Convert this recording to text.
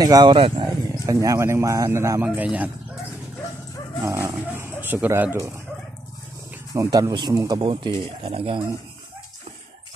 Kauran. Ay, kanyaman ing maano naman ganyan. Sigurado. Nung talbos mung kabuti, talagang